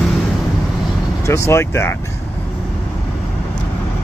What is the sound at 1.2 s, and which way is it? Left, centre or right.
Speech, left.